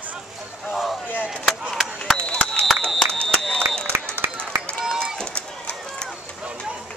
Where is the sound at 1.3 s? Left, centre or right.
Centre.